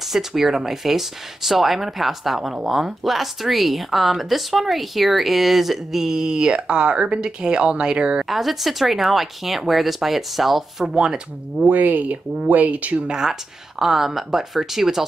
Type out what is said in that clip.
Sits weird on my face, so I'm gonna pass that one along. Last three. This one right here is the Urban Decay All Nighter. As it sits right now, I can't wear this by itself. For one, it's way, way too matte. But for two, it's also